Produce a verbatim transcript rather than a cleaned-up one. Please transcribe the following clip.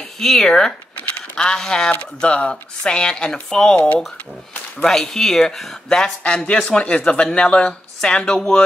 Here, I have the Sand and Fog right here. That's, and this one is the vanilla sandalwood.